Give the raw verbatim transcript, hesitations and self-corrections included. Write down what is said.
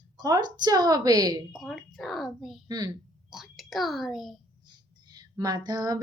খরচা হবে। খরচা হবে। হুম। খটকা হবে। মাথা হবে।